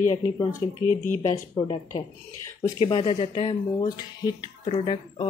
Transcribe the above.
Acne prone skin के लिए the best product है। उसके बाद आ जाता है most hit product.